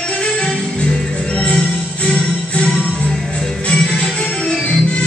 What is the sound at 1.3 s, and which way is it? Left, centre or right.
Music, left.